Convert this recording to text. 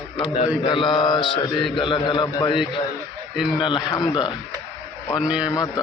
لبيك لا شريك لك لبيك، إن الحمد والنعمة.